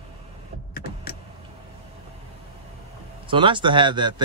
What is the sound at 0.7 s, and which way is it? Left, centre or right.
Power windows, left.